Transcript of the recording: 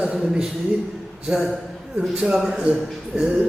Wymyślili, że trzeba.